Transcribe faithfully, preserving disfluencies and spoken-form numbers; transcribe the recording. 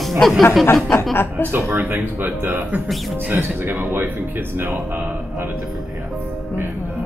I still burn things, but uh, it's nice because I got my wife and kids now uh, on a different path. And uh,